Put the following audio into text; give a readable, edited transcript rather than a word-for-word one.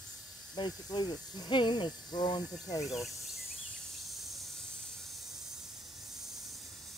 Basically the same as growing potatoes.